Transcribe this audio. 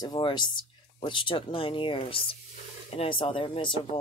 Divorce, which took 9 years, and I saw their miserable